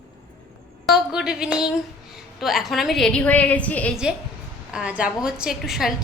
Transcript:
Good evening. তো এখন আমি রেডি হয়ে গেছি, এই যে যাব হচ্ছে একটু।